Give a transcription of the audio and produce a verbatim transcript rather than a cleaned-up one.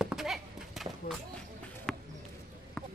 Ne.